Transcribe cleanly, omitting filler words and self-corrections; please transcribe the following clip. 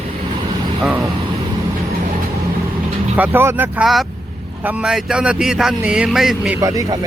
ขอโทษนะครับทำไมเจ้าหน้าที่ท่านนี้ไม่มี body.